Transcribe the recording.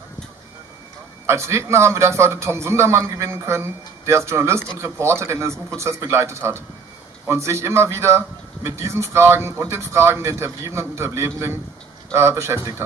Als Redner haben wir dafür heute Tom Sundermann gewinnen können, der als Journalist und Reporter den NSU-Prozess begleitet hat und sich immer wieder mit diesen Fragen und den Fragen der Hinterbliebenen und Überlebenden beschäftigt hat.